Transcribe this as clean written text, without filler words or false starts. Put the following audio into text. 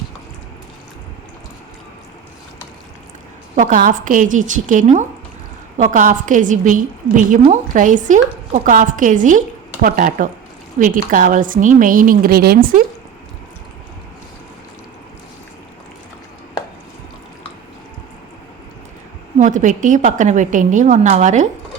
ఒక half KG chicken, ఒక half KG బియ్యము రైస్, ఒక half KG potato. వీటికి కావాల్సిన మెయిన్ ఇంగ్రీడియంట్స్. మూత పెట్టి పక్కన పెట్టండి 1 అవర్.